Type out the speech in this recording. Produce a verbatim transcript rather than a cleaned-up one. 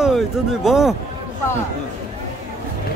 Oi, tudo bom?